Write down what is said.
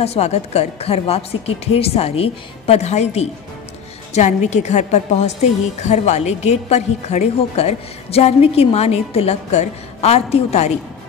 स्वागत कर घर वापसी की ढेर सारी बधाई दी। जानवी के घर पर पहुंचते ही घर वाले गेट पर ही खड़े होकर जानवी की मां ने तिलक कर आरती उतारी।